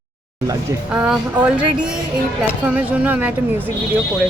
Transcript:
লাগছে। অলরেডি এই প্ল্যাটফর্মের জন্য আমি একটা মিউজিক ভিডিও করে।